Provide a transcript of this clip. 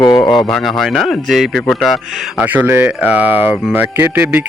ভাঙা হয় না, যেই পেঁপোটা আসলে কেটে বিক্রি।